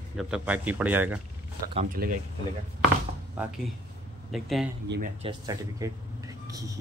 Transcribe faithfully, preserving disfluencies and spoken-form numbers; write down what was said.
जब तक पाइप नहीं पड़ जाएगा तब तक काम चलेगा ही चलेगा। बाकी देखते हैं। ये मेरा चेस्ट सर्टिफिकेट।